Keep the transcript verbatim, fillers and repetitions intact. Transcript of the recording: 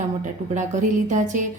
મોટા ટુકડા કરી લીધા છે.